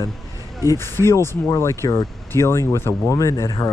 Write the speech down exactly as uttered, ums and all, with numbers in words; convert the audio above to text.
It feels more like you're dealing with a woman and her.